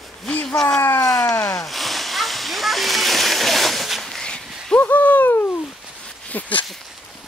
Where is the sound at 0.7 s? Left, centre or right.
Left.